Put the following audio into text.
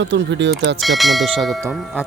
নতুন ভিডিওতে আজকে আপনাদের স্বাগতম।